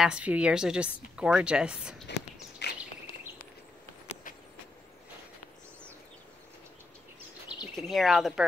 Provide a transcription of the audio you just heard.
Last few years are just gorgeous. You can hear all the birds.